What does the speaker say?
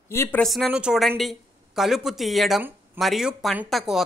ఈ ప్రశ్నను చూడండి. కలుపు తీయడం మరియు పంట కోత.